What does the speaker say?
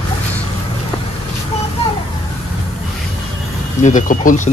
ये देखो फुल।